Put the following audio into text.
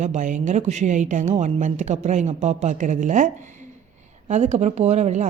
பயங்கர குஷி ஆகிட்டாங்க 1 மந்த்துக்கு அப்புறம் எங்கள் அப்பா பார்க்குறதுல. அதுக்கப்புறம் போகிற வழியில்.